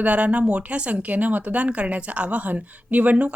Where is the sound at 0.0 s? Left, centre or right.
Right.